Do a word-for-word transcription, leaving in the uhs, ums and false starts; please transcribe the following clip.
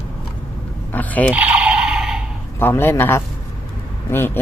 โอเค พร้อมเล่นนะครับ นี่